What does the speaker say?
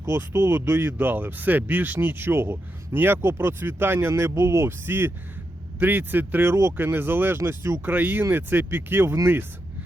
Столу доїдали. Все, більш нічого. Ніякого процвітання не було. Всі 33 роки незалежності України — це піки вниз.